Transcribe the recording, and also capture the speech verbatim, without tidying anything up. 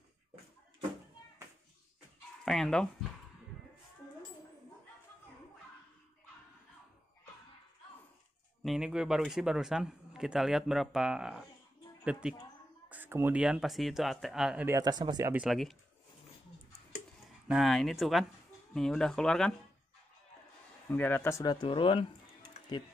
Pengen dong. Nih, ini gue baru isi barusan. Kita lihat berapa detik kemudian pasti itu di atasnya pasti habis lagi. Nah, ini tuh kan. Nih udah keluar kan. Yang di atas sudah turun. Kita